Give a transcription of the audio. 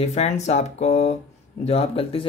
Friends, आपको जो आप गलती से।